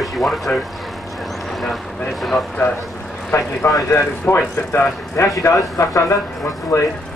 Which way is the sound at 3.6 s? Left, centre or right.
Left.